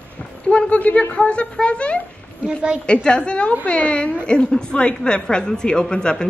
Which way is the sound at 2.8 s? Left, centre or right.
Left.